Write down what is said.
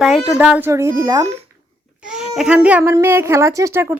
তাই একটু ডাল ছড়িয়ে দিলাম। এখান দিয়ে আমার মেয়ে খেলার চেষ্টা।